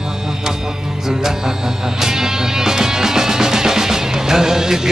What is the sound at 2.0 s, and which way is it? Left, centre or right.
Music, centre.